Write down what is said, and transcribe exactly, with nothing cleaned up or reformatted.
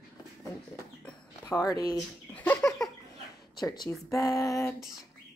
And party. Churchy's bed.